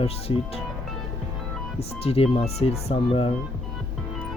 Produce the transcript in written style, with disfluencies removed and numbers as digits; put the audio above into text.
Seat স্টিরে মাছের চামড়ার।